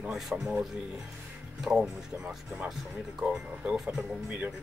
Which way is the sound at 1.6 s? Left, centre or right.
Centre.